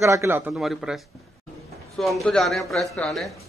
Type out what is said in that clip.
करा के लाता हूँ तुम्हारी प्रेस। सो हम तो जा रहे हैं प्रेस कराने।